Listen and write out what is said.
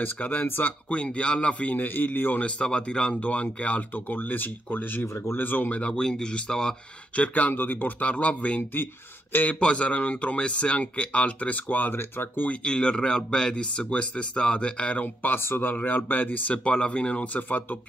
In scadenza, quindi alla fine il Lione stava tirando anche alto con le cifre, con le somme, da 15 stava cercando di portarlo a 20 e poi saranno intromesse anche altre squadre, tra cui il Real Betis. Quest'estate era un passo dal Real Betis e poi alla fine non si è fatto più.